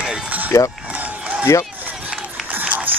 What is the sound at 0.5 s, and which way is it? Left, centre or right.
Speech, left.